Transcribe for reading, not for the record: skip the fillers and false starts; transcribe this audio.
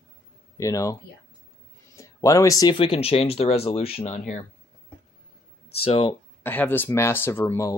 You know? Yeah. Why don't we see if we can change the resolution on here? So I have this massive remote.